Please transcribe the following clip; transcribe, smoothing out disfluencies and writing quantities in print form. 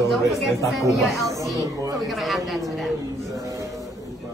Don't forget to send me your LP, so we're gonna add that to that.